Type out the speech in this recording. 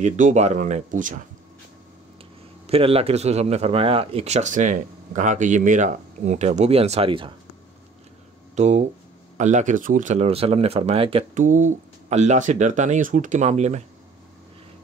ये दो बार उन्होंने पूछा। फिर अल्लाह के रसूल ने फरमाया, एक शख्स ने कहा कि ये मेरा ऊँट है, वो भी अंसारी था। तो अल्लाह के रसूल सल्लल्लाहु अलैहि वसल्लम ने फरमाया, क्या तू अल्लाह से डरता नहीं इस ऊँट के मामले में?